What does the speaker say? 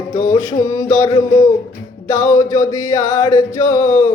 তো সুন্দর মুখ দাও যদি আর।